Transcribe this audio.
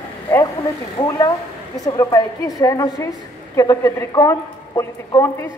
Έχουν τη βούλα της Ευρωπαϊκής Ένωσης και των κεντρικών πολιτικών της.